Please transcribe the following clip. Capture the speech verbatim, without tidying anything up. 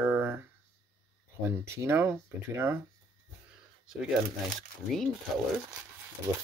Quintino, Quintino. So we got a nice green color of a